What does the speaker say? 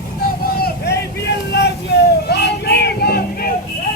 APL long live! Long live, long live!